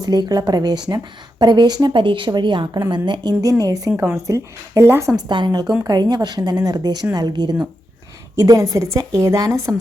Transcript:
കോഴ്സിലേക്കുള്ള പ്രവേശനം പ്രവേശന പരീക്ഷ വഴിയാക്കണമെന്ന് Indian nursing council എല്ലാ സംസ്ഥാനങ്ങൾക്കും കഴിഞ്ഞ വർഷം തന്നെ നിർദ്ദേശം നൽകിയിരുന്നു. ഇതനുസരിച്ച് ഏതാനും.